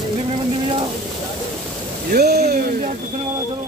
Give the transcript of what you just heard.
मंडी भैया, ये।